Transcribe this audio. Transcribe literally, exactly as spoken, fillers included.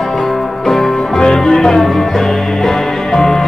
Will you be?